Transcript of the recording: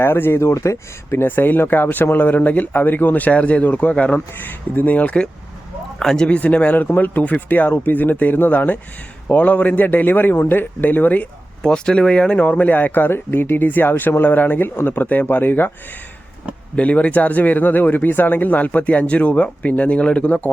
ചെയ്ത് കൊടുത്ത് പിന്നെ സെയിലിനൊക്കെ ആവശ്യമുള്ളവരുണ്ടെങ്കിൽ അവർക്കും ഒന്ന് ഷെയർ ചെയ്ത് കൊടുക്കുക. കാരണം ഇത് നിങ്ങൾക്ക് 5 പീസിന്റെ മേലെടുക്കുമ്പോൾ 250 ആ റുപ്പീസിന് തരുന്നതാണ്. ഓൾ ഓവർ ഇന്ത്യ ഡെലിവറിയും ഉണ്ട്. ഡെലിവറി പോസ്റ്റൽ വഴിയാണ് നോർമലി അയക്കാറ്. DTDC ആവശ്യമുള്ളവരാണെങ്കിൽ ഒന്ന് പ്രത്യേകം പറയുക. ഡെലിവറി ചാർജ് വരുന്നത് ഒരു പീസാണെങ്കിൽ 45 രൂപ. പിന്നെ നിങ്ങളെടുക്കുന്ന